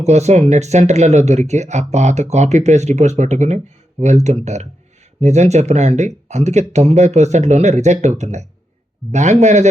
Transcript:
కోసం నెట్ సెంటర్లలో దొరికే ఆ పాత copy paste reports పట్టుకుని వెళ్తుంటారు. నిజం చెప్పనా అండి, అందుకే 90% లోనే రిజెక్ట్ అవుతున్నాయి. Bank manager.